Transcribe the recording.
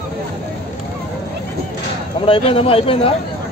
తమ్ముడు అయిపోయిందమ్మా, అయిపోయిందా?